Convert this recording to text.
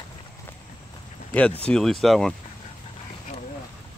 You had to see at least that one. Oh, yeah.